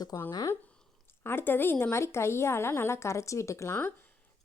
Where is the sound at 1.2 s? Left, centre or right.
Left.